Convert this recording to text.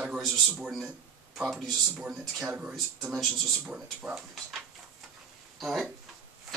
Categories are subordinate, properties are subordinate to categories, dimensions are subordinate to properties. All right?